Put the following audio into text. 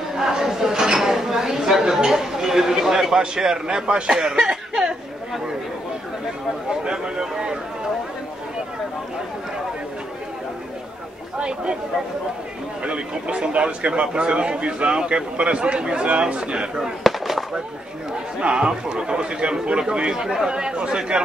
Não é para a share, não é para a share. Olha ali, compra sandálias que é para aparecer na televisão, que é para aparecer na televisão, senhor. Não, pô, então você quer me pôr a pedir. Você quer.